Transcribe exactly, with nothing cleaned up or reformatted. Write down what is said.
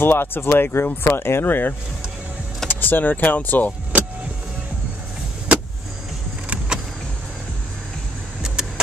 Lots of leg room front and rear. Center console.